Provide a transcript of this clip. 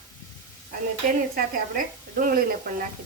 અને તેની સાથે આપણે ડુંગળીને પણ નાખી.